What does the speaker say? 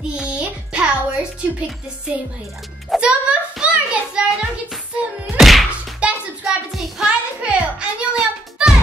The powers to pick the same item. So before we get started, don't forget to smash that subscribe button to be part of the crew. And you only have 5